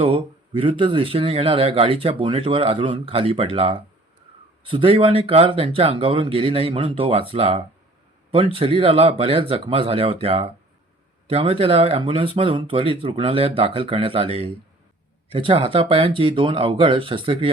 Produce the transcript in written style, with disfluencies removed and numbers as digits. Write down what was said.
तो विरुद्ध दिशेने येणाऱ्या गाडीच्या बोनेटवर आदळून खाली पडला. सुदैवाने कार त्यांच्या अंगावरून गेली नाही म्हणून तो वाचला, पण शरीराला बऱ्याच जखमा झाल्या होत्या. त्यामुळे त्याला ॲम्ब्युलन्समधून त्वरित रुग्णालयात दाखल करण्यात आले. त्याच्या हातापायांची दोन अवघड शस्त्रक्रिया.